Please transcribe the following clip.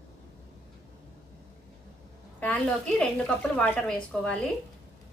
ప్యాన్లోకి 2 కప్పులు వాటర్ వేసుకోవాలి.